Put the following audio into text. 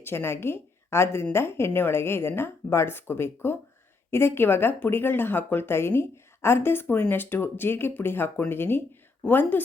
ಚೆನ್ನಾಗಿ. ಆದ್ದರಿಂದ ಎಣ್ಣೆ ಒಳಗೆ ಇದನ್ನು ಬಾಡಿಸ್ಕೋಬೇಕು. ಇದಕ್ಕಿವಾಗ ಪುಡಿಗಳನ್ನ ಹಾಕ್ಕೊಳ್ತಾ ಇದ್ದೀನಿ. ಅರ್ಧ ಸ್ಪೂನಿನಷ್ಟು ಜೀರಿಗೆ ಪುಡಿ ಹಾಕ್ಕೊಂಡಿದ್ದೀನಿ. 1.